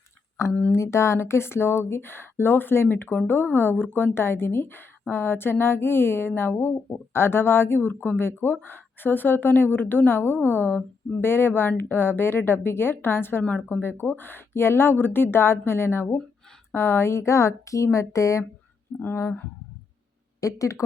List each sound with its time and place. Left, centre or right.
0.7 s a woman's voice: left
18.9 s a woman's voice: left
20.4 s a woman's voice: left